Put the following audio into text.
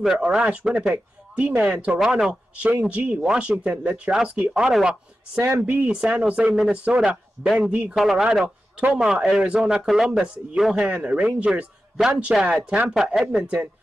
Arash, Winnipeg, D-Man, Toronto, Shane G, Washington, Letrowski, Ottawa, Sam B, San Jose, Minnesota, Ben D, Colorado, Toma, Arizona, Columbus, Johan, Rangers, Dunchad, Tampa, Edmonton,